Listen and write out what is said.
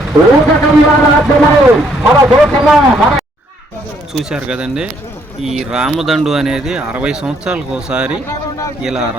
లోక కళ్యాణార్థమై మన దేశము మన చూశారు కదండి, ఈ రామదండు అనేది 60 సంవత్సరాలకు ఒకసారి ఇలా.